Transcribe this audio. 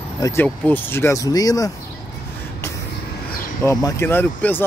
Aqui é o posto de gasolina. Ó, maquinário pesado.